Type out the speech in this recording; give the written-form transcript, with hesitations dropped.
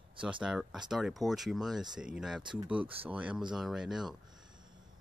So I started Poetry Mindset. You know, I have 2 books on Amazon right now.